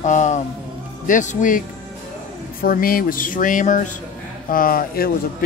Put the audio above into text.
This week for me with streamers, it was a